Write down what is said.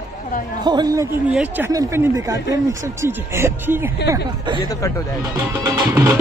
खोलने की नहीं है, इस चैनल पे नहीं दिखाते हम ये सब चीजें, ठीक है। ये तो कट हो जाएगा।